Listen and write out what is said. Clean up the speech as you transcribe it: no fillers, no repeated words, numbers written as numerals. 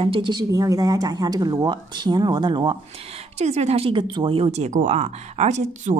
这期视频要给大家讲一下这个螺，田螺的螺，这个字儿它是一个左右结构啊，而且左。